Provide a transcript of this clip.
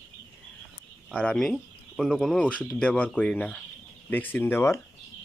আর আমি অন্য কোনো ওষুধ ব্যবহার করি না ভ্যাকসিন দেওয়ার।